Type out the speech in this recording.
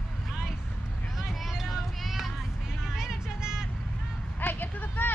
Nice. Nice, kiddo. Take advantage of that. Hey, get to the fence.